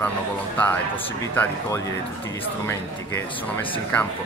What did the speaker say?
Avranno volontà e possibilità di cogliere tutti gli strumenti che sono messi in campo.